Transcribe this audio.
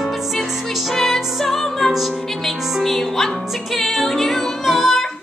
But since we shared so much, it makes me want to kill you more.